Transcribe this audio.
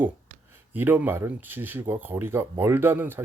이런 말은 진실과 거리가 멀다는 사실.